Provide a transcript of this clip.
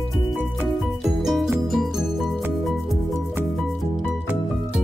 (no speech)